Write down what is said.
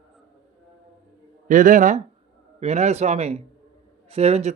ఏదైనా వినాయక స్వామి సేవించి.